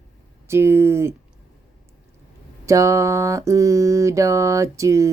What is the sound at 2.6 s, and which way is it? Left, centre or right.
Mantra, centre.